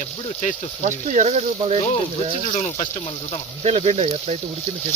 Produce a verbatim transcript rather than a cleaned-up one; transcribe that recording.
ఎప్పుడు టేస్ట్ వస్తుంది. ఫస్ట్ ఎర్రగడ్డ మళ్ళీ రుచి చూడు నువ్వు ఫస్ట్, మళ్ళీ చూద్దాం. అంతేలే బెండ, ఎట్లయితే ఉడికిన.